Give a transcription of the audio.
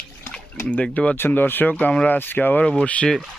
দেখতে পাচ্ছেন দর্শক, আমরা আজকে আবারও বসছি।